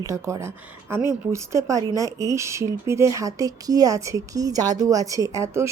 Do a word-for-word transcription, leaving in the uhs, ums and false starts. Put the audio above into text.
করা। আমি বুঝতে পারি না এই শিল্পীদের হাতে কী আছে, কী জাদু আছে এত।